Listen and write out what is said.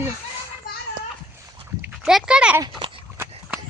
ಎಕ್ಕಡೆ.